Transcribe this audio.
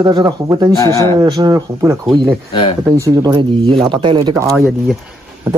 知道湖北东西是湖北的可以嘞，东西就多少你老板带来这个啊呀你。